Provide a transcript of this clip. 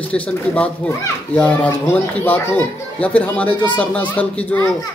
station की बात हो या राजभवन की बात हो या फिर हमारे जो सरना स्थल की जो